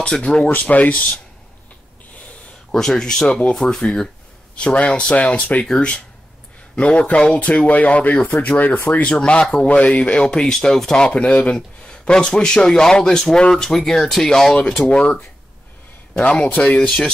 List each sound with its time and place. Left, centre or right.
0.0 s speech: left
2.7 s speech: centre; by 9.0 s left
9.0 s speech: left; by 14.5 s centre
14.8 s speech: left
16.2 s speech: centre
16.4 s speech: left